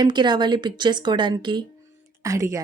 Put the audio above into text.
టైంకి రావాలి పిక్ చేసుకోవడానికి? అడిగాడు.